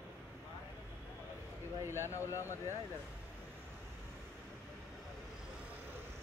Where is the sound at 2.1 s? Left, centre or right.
Left.